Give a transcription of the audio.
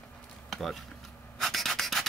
But.